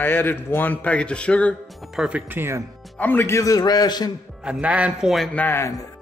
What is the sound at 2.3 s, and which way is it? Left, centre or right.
Speech, right.